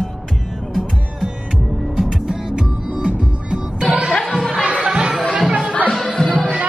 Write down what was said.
That's when I saw it, remember I was like,